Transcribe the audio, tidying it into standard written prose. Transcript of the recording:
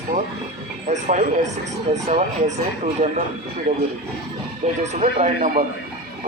4, S5, S6, S7, S8 to general PWD. దయచేసి train number.